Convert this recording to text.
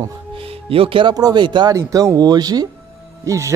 E eu quero aproveitar então hoje e já.